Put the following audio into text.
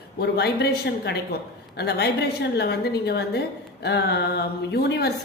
ஒரு வைப்ரேஷன் கிடைக்கும். அந்த வைப்ரேஷனில் வந்து நீங்கள் வந்து யூனிவர்ஸ்.